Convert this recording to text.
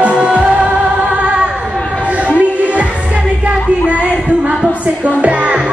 Μην κοιτάς, κάνε κάτι να έρθουμε απόψε κοντά.